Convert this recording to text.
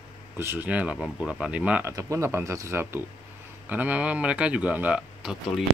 Khususnya 8085 ataupun 811. Karena memang mereka juga nggak totally.